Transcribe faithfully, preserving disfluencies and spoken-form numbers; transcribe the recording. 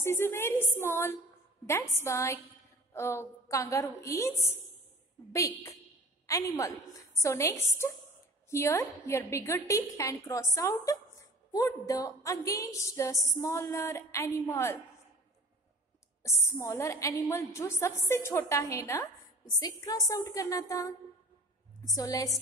Is very small. That's why uh, kangaroo is big animal. So next, here, here bigger tick and cross out. Put the against the smaller animal. Smaller animal जो सबसे छोटा है ना, उसे cross out करना था. So let's.